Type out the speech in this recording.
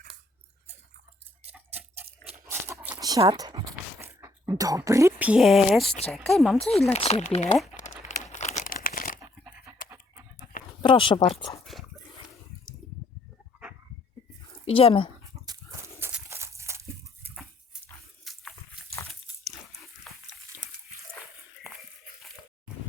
Siad. Dobry pies. Czekaj, mam coś dla ciebie. Proszę bardzo. Idziemy.